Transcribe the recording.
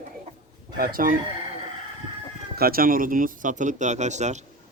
Kaçan horozumuz satılıktır arkadaşlar.